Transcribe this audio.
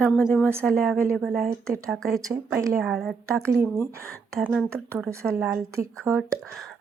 त्यामध्ये मसाले अवेलेबल आहेत ते टाकायचे. पहिले हळद टाकली मी, त्यानंतर थोडंसं लाल तिखट.